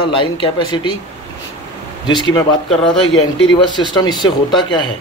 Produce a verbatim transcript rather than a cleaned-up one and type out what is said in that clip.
Line capacity जिसकी मैं बात कर रहा था, ये anti reverse system, इससे होता क्या है?